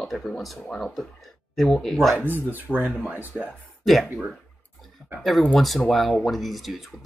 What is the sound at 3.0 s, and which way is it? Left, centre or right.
Speech, right.